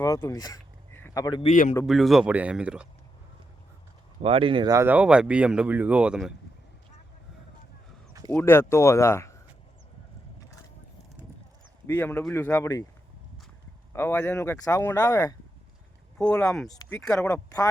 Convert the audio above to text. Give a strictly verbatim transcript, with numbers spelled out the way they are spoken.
વળતું નહીં. આપણે બીએમડબલ્યુ જો પડ્યા અહીંયા મિત્રો, વાડીની રાજા હો ભાઈ. બીએમડબલ્યુ જોવો તમે, ઉડે તો જ. આ બીએમડબલ્યુ છે આપણી. અવાજ એનું કંઈક સાઉન્ડ આવે ફૂલ, આમ સ્પીકર થોડો.